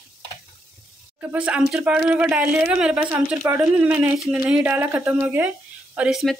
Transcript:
आपके पास आमचूर पाउडर को डालिएगा, मेरे पास आमचूर पाउडर नहीं, मैंने इसमें नहीं डाला, ख़त्म हो गया। और इसमें।